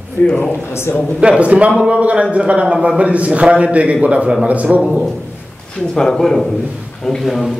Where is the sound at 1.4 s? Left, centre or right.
Right.